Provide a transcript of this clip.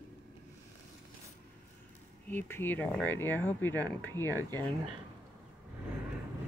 He peed already. I hope he doesn't pee again.